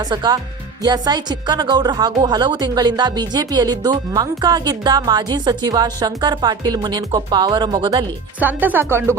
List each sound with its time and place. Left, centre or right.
0.1 s a woman's voice: centre